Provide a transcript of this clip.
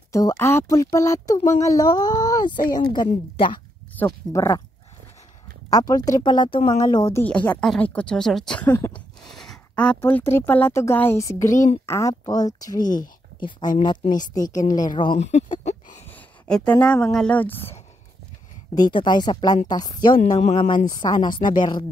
To apple pala to, mga lods. Ay, ang ganda. Sobra. Apple tree pala to, mga lodi. Ayan, aray ko. Apple tree pala to, guys. Green apple tree. If I'm not mistakenly wrong. Ito na, mga lods. Dito tayo sa plantasyon ng mga mansanas na berde.